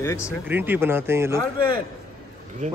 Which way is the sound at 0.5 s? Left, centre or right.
Centre.